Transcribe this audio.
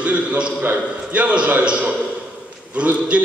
Для нашого краю. Я вважаю, що.